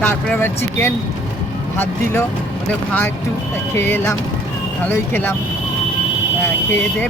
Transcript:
তারপরে আবার চিকেন ভাত দিল, বলে খা একটু, তাই খেয়ে এলাম, ভালোই খেলাম। হ্যাঁ, খেয়ে দিয়ে।